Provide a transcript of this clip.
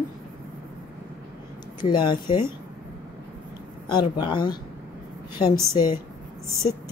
3 4 5 6.